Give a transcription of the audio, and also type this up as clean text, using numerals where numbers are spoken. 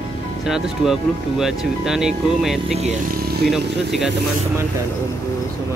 122 juta nego matic ya. Hubungi nomor tersebut jika teman-teman dan omku semua.